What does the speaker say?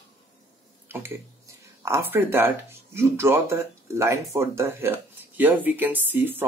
Okay. After that, you draw the line for the hair. Here we can see from